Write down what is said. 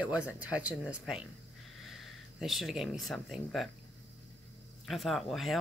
It wasn't touching this pain. They should have gave me something, but I thought, well, hell.